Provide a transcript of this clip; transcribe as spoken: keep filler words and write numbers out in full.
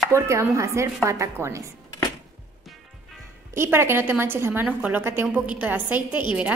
Porque vamos a hacer patacones. Y para que no te manches las manos, colócate un poquito de aceite y verás.